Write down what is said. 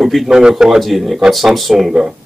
Купить новый холодильник от Samsung.